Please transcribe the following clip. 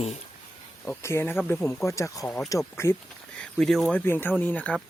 โอเคนะครับ เดี๋ยวผมก็จะขอจบคลิป วิดีโอไว้เพียงเท่านี้นะครับ